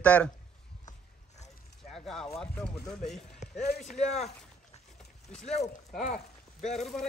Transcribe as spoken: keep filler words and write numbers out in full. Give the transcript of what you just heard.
तर त्या गावात दमलो लई. ए विसल्या, विसल्या हो. हा. बॅरल.